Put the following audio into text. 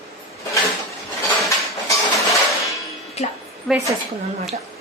ఇట్లా వేసేసుకున్నాను అనమాట.